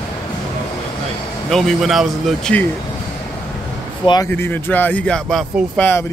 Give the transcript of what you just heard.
Know me when I was a little kid. Before I could even drive, he got about 4, 5 of